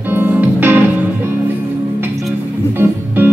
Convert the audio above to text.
(no speech)